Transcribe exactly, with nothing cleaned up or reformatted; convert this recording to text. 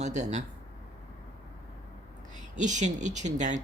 Olmadığını, işin içinden.